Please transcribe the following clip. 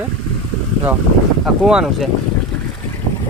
જો, આ કૂવાનું છે.